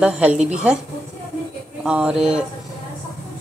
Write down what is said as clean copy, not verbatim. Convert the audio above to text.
Healthy भी है। और।